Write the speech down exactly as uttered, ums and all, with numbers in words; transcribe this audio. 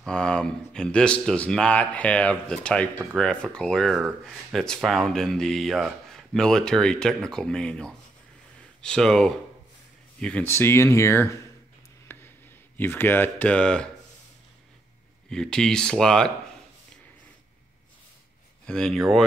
Um, and this does not have the typographical error that's found in the uh, military technical manual. So you can see in here, you've got uh, your T-slot and then your oil.